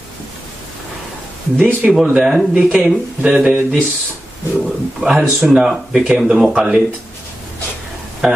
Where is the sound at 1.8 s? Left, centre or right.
Centre.